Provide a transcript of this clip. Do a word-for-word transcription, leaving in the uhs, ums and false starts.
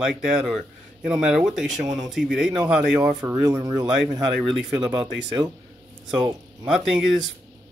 Like that, or it don't matter what they showing on T V. They know how they are for real in real life and how they really feel about themselves. So my thing is,